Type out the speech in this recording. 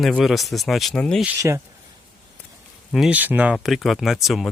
Вони виросли значно нижче, ніж, наприклад, на цьому.